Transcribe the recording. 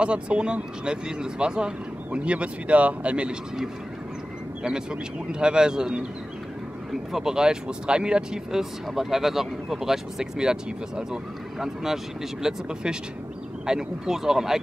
Wasserzone, schnell fließendes Wasser und hier wird es wieder allmählich tief. Wir haben jetzt wirklich Ruten teilweise im Uferbereich, wo es 3 Meter tief ist, aber teilweise auch im Uferbereich, wo es 6 Meter tief ist. Also ganz unterschiedliche Plätze befischt. Eine U-Pose auch am eigenen.